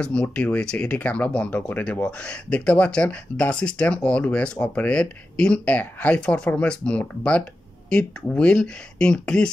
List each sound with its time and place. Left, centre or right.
0.0 s speech: centre